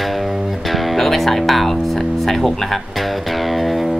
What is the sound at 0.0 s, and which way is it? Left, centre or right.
Speech, centre.